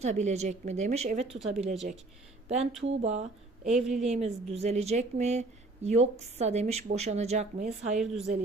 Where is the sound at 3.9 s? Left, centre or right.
Right.